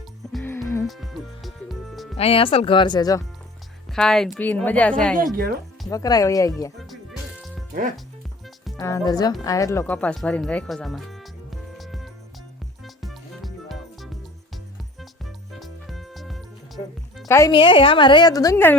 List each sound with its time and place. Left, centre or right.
0.3 s music: centre
0.9 s music: centre
2.1 s speech: left
3.8 s speech: centre
5.1 s speech: right
5.9 s a woman's voice: centre
8.6 s speech: centre
12.8 s music: centre
15.2 s music: centre
17.2 s a woman's voice: centre